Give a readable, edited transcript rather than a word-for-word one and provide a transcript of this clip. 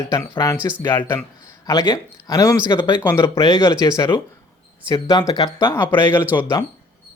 Francis Galton. అలాగే అనువంశికతపై కొందరు ప్రయోగాలు చేశారు. సిద్ధాంతకర్త, ఆ ప్రయోగాలు చూద్దాం.